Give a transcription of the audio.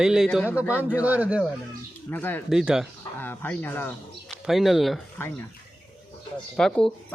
લઈ લઈ તો. 500 તારે દેવાના. નકર. દીધા. હા, ફાઇનલ. ફાઇનલ ને? ફાઇનલ. પાકું.